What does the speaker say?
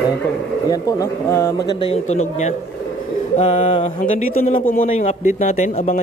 Ayan po, no? Maganda yung tunog niya. Hanggang dito na lang po muna yung update natin. Abangan.